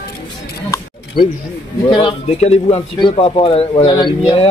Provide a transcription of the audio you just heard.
Oui, décalez-vous un petit peu par rapport à la lumière.